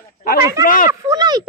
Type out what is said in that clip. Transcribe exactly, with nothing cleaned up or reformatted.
આ ઉતરો. ફૂલ.